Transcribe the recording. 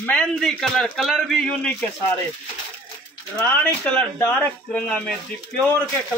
Mehndi colour, colour भी unique है सारे। रानी कलर डार्क रंगा में जी, प्योर के।